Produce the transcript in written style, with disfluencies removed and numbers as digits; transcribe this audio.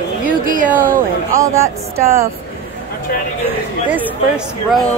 Yu-Gi-Oh! And all that stuff. This first row